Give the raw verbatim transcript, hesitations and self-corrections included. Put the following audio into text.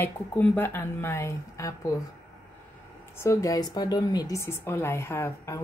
Cucumber and my apple. So guys, pardon me, this is all I have. I